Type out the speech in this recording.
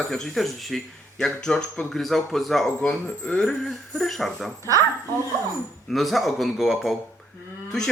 Czyli też dzisiaj, jak George podgryzał za ogon Ryszarda. Tak? Ogon? No za ogon go łapał. Tu się